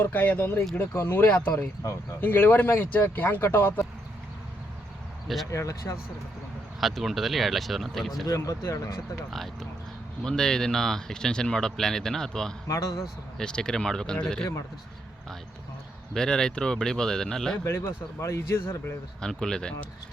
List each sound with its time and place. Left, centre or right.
0.0 s speech: left
5.5 s speech: left
6.7 s speech: centre
8.3 s speech: left
9.3 s speech: centre
12.6 s a man's voice: left
13.4 s speech: centre
16.1 s speech: centre
17.6 s speech: left
19.2 s speech: centre